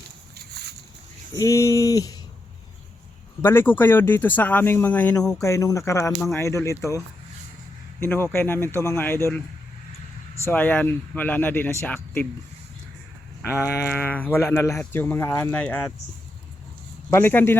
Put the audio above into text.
Balik ko kayo dito sa aming mga hinuhukay nung nakaraan, mga idol. Ito. Hinuhukay namin to, mga idol. So ayan, wala na, di na siya active. Wala na lahat yung mga anay at balikan din.